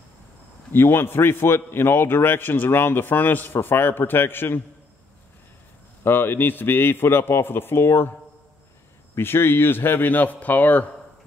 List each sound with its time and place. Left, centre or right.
0.7 s a man's voice: left
6.0 s a man's voice: left
9.1 s a man's voice: left